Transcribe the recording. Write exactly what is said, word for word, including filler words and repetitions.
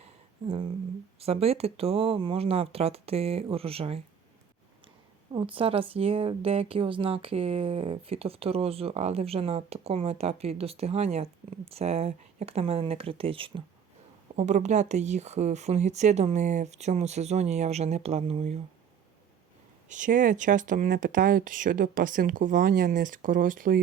забити, то можна втратити урожай. От зараз є деякі ознаки фітофторозу, але вже на такому етапі достигання це, як на мене, не критично. Обробляти їх фунгіцидами в цьому сезоні я вже не планую. Ще часто мене питають щодо пасинкування низькорослої.